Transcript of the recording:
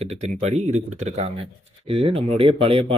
திட்டத்தின்படி இது கொடுத்துருக்காங்க. இது நம்மளுடைய பழைய.